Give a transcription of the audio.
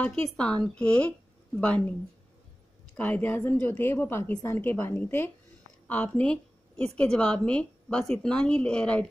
पाकिस्तान के बानी। कायदे आज़म जो थे वो पाकिस्तान के बानी थे। आपने इसके जवाब में बस इतना ही राइट।